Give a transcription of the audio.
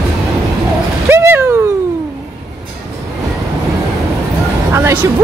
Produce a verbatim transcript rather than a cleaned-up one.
Она еще.